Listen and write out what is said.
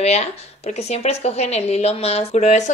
Vea, porque siempre escogen el hilo más grueso.